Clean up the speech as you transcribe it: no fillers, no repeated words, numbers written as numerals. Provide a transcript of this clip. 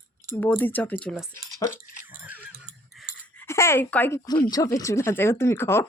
বৌদির চপে চুল আছে। হ্যাঁ, কয় কি কোন চপে চুল আছে তুমি কও।